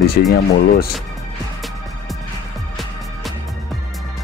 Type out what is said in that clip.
Kondisinya mulus.